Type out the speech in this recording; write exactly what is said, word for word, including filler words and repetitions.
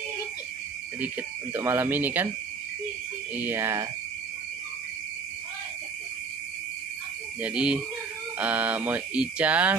Sedikit untuk malam ini kan? Iya. Jadi uh, mau Ica.